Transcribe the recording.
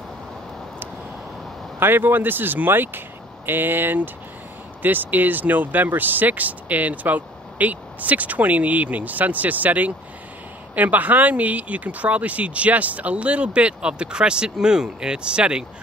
Hi everyone, this is Mike, and this is November 6th, and it's about 6:20 in the evening. Sunset setting. And behind me, you can probably see just a little bit of the crescent moon, and it's setting.